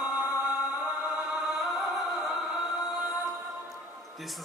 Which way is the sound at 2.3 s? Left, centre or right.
Centre.